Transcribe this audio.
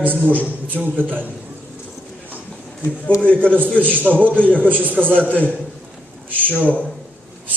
Зможу у цьому питанні. І, користуючись нагодою, я хочу сказати, що